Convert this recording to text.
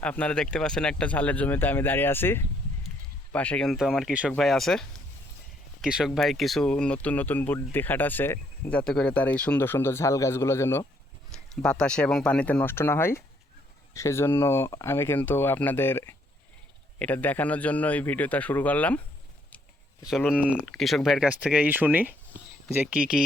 আপনারা দেখতে পাচ্ছেন একটা ঝালের জমিতে আমি দাঁড়িয়ে আছি, পাশে কিন্তু আমার কৃষক ভাই আছে। কৃষক ভাই কিছু নতুন নতুন বুদ্ধি খাটাচ্ছে যাতে করে তার এই সুন্দর সুন্দর ঝাল গাছগুলো যেন বাতাসে এবং পানিতে নষ্ট না হয়। সেজন্য আমি কিন্তু আপনাদের এটা দেখানোর জন্য এই ভিডিওটা শুরু করলাম। চলুন কৃষক ভাইয়ের কাছ থেকেই শুনি যে কি কি।